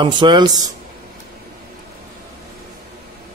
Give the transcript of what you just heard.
Swells.